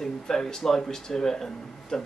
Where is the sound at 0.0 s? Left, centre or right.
Centre.